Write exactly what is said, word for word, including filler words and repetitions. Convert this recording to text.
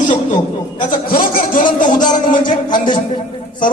शकतो. त्याचं खरोखर ज्वलंत उदाहरण म्हणजे खानदेश. सर्व.